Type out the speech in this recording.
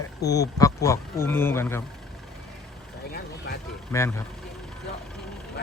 อูพักพวกอูหมูกันครับ แม่นครับ